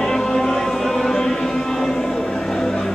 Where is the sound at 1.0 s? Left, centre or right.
Centre.